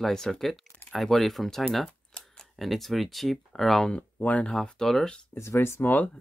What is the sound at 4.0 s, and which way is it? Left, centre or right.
Speech, left.